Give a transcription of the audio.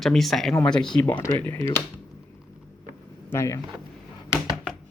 จะมีแสงออกมาจากคีย์บอร์ดด้วย เดี๋ยวให้ดู ได้ยัง